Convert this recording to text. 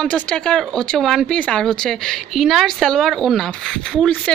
50 টাকার হচ্ছে one piece, আর হচ্ছে ইনার সালোয়ার ওড়না ফুল সেট।